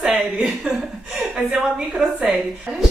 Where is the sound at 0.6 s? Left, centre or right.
Centre.